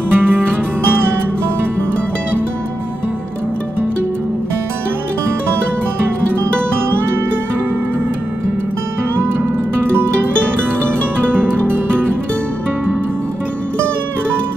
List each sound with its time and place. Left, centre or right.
0.1 s music: right
11.3 s music: right